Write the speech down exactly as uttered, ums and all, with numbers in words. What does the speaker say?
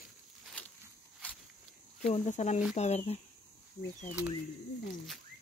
Qué bonita está la milpa, ¿verdad? Sí, está bien linda.